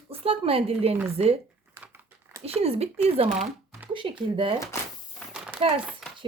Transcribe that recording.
Islak mendillerinizi işiniz bittiği zaman bu şekilde ters.